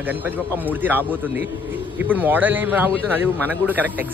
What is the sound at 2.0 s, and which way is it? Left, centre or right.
Speech, centre.